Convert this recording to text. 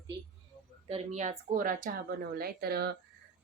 तर मी आज कोरा चहा बनवला आहे. तर.